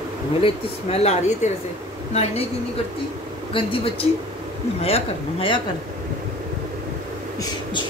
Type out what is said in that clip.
बोले इतनी स्मेल आ रही है तेरे से, नहाने क्यों नहीं करती गंदी बच्ची, नहाया कर नहाया कर।